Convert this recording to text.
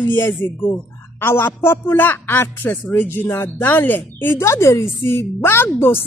Years ago, our popular actress Regina Daniels, e don dey receive gbas.